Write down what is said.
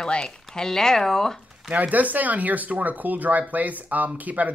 Like, hello. Now, it does say on here, store in a cool, dry place. Keep out of